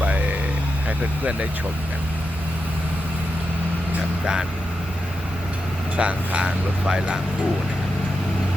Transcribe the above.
ไปให้เพื่อนๆได้ชมกัน กับการ สร้างทางรถไฟรางคู่นะครับ